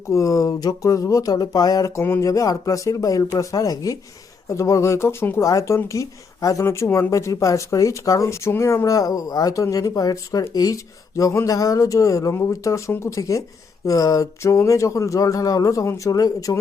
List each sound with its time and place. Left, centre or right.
0.1 s speech: left
2.0 s a sound: left
2.2 s speech: left
5.4 s speech: left